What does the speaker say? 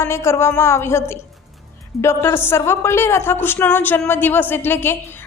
કરવામાં આવી હતી. ડૉક્ટર સર્વપલ્લી રાધાકૃષ્ણનો જન્મદિવસ એટલે કે